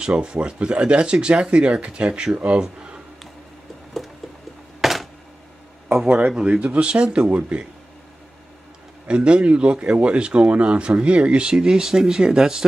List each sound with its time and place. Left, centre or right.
0.0 s speech: centre
4.8 s a sound: centre
6.0 s speech: right
6.3 s speech: centre
9.0 s speech: right